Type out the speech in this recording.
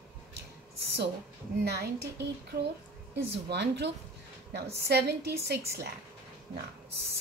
So 98 crore is one group. Now 76 lakh. Now